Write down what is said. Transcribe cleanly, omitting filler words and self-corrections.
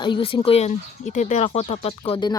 Ayusin ko yan. Ititira ko tapat ko. Then,